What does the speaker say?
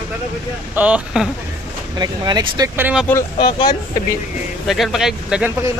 Oh. Mga next week pa ni mapul oh, kon. Dagan pa kay.